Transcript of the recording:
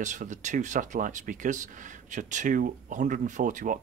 For the two satellite speakers, which are two 140 watt.